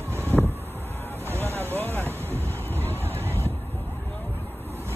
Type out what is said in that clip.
Pula na bola.